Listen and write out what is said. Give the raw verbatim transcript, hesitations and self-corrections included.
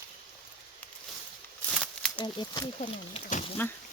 เอฟซีคนนั้น มา